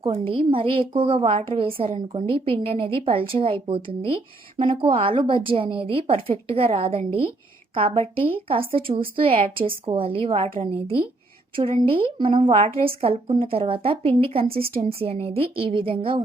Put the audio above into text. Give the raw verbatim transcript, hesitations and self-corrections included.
కోండి. మరీ ఎక్కువగా వాటర్ వేశారనుకోండి, పిండి అనేది పల్చగా అయిపోతుంది. మనకు ఆలు బజ్జీ అనేది పర్ఫెక్ట్గా రాదండి. కాబట్టి కాస్త చూస్తూ యాడ్ చేసుకోవాలి వాటర్ అనేది. చూడండి, మనం వాటర్ వేసి కలుపుకున్న తర్వాత పిండి కన్సిస్టెన్సీ అనేది ఈ విధంగా.